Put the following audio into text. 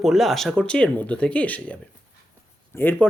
পড়লে আশা করছি এর মধ্য থেকে এসে যাবে। এরপর।